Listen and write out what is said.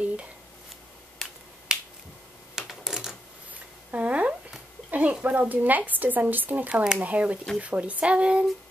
I think what I'll do next is I'm just going to color in the hair with E47.